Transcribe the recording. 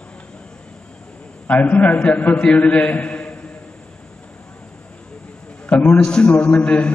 1957-ലെ communist government.